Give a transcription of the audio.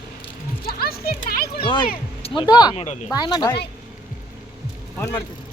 ಜಾಸ್ತಿ ನಾಯಿಗಳು. ಮುದ್ದು, ಬಾಯ್ ಮಾಡು. ಫೋನ್ ಮಾಡ್ತೀನಿ.